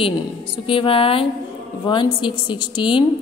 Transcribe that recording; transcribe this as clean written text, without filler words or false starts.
શું કહેવાય? 1 6 16.